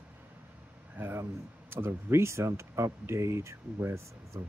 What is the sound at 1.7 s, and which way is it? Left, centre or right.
Speech, right.